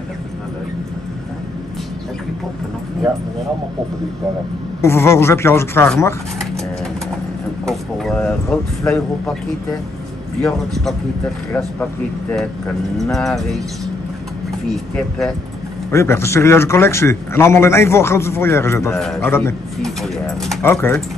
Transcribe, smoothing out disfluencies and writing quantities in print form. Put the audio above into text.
Dat is wel leuk. Heb je poppen nog niet? Ja, dat zijn allemaal poppen die ik daar heb. Hoeveel vogels heb je als ik vragen mag? Een koppel roodvleugelparkieten, björksparkieten, grasparkieten, kanaries, 4 kippen. Oh, je hebt echt een serieuze collectie. En allemaal in één grote volière zit dat? Oh, dat niet. 4 volières. Oké.